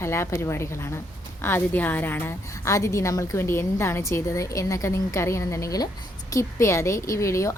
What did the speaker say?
കലാപരിപാടികളാണ്. അതിഥി ആരാണ്, അതിഥി നമ്മൾക്ക് വേണ്ടി എന്താണ് ചെയ്തത് എന്നൊക്കെ നിങ്ങൾക്ക് അറിയണമെന്നുണ്ടെങ്കിൽ സ്കിപ്പ് ചെയ്യാതെ ഈ വീഡിയോ.